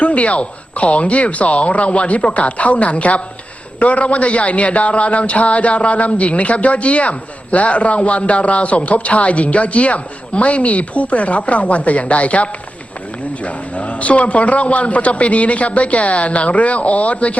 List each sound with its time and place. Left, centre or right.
0.0 s a man's voice: left